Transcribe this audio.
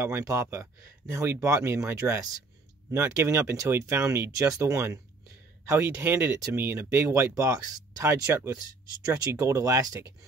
My papa, and how he'd bought me my dress, not giving up until he'd found me just the one. How he'd handed it to me in a big white box, tied shut with stretchy gold elastic.